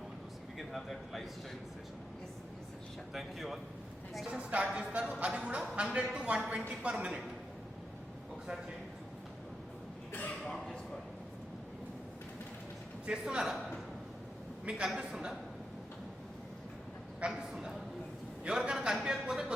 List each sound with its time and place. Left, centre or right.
0.7 s speech: centre
3.1 s speech: centre
4.3 s speech: centre
10.4 s a sound: centre
13.1 s a man's voice: centre
17.2 s speech: centre